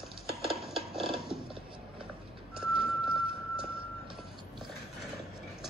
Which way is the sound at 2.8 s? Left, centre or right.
Centre.